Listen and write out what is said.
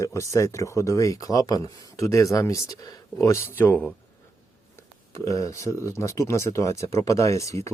Ось цей трьохходовий клапан туди замість ось цього. Наступна ситуація. Пропадає світло.